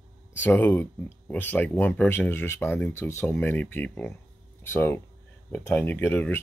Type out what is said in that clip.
So it's like one person is responding to so many people. So by the time you get a